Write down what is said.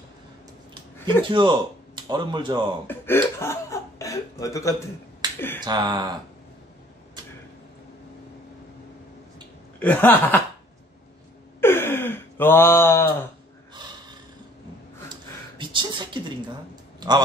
빙튜 얼음물 좀. 똑같아. 자. 와. 미친 새끼들인가? 아.